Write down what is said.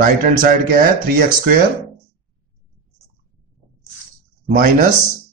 Right hand side क्या है, 3x square minus।